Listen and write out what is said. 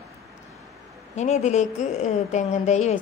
ഇനി ഇതിലേക്ക് തെങ്ങും തൈ.